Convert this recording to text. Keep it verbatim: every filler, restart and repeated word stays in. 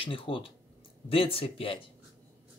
Ход дэ цэ пять.